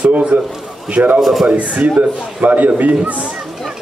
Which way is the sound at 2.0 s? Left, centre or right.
Right.